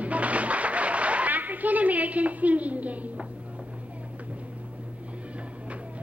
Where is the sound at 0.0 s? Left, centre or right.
Right.